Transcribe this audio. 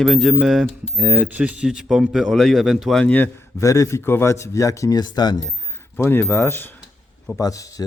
Będziemy czyścić pompy oleju, ewentualnie weryfikować, w jakim jest stanie, ponieważ popatrzcie.